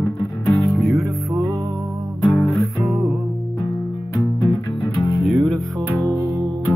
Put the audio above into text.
Beautiful, beautiful, beautiful.